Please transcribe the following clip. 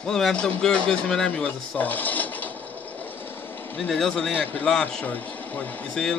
Mondom, nem tudom görgőzni, mert nem jó ez a szar. Mindegy, az a lényeg, hogy lássa, hogy izé.